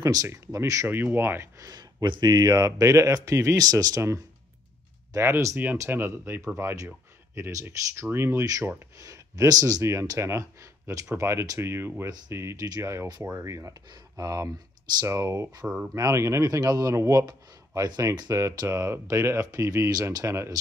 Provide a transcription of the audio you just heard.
Frequency. Let me show you why. With the BetaFPV system, that is the antenna that they provide you. It is extremely short. This is the antenna that's provided to you with the DJI O4 Air unit. So for mounting in anything other than a whoop, I think that BetaFPV's antenna is